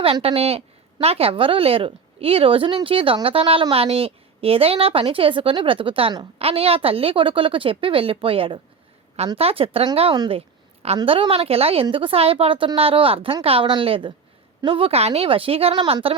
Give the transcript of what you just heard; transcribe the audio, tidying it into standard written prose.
వెంటనే నాకెవ్వరూ లేరు, ఈ రోజు నుంచి దొంగతనాలు మాని ఏదైనా పని చేసుకుని బ్రతుకుతాను అని ఆ తల్లి కొడుకులకు చెప్పి వెళ్ళిపోయాడు. అంతా చిత్రంగా ఉంది. అందరూ మనకిలా ఎందుకు సాయపడుతున్నారో అర్థం కావడం లేదు. నువ్వు కానీ వశీకరణ మంత్రం.